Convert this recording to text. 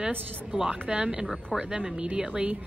This, just block them and report them immediately.